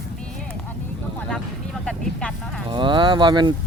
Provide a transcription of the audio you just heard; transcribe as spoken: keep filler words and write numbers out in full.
นี่อันนี้ก็หมอลำอยู่นี่มันกระติดกันเนาะค่ะ อ๋อว่ามัน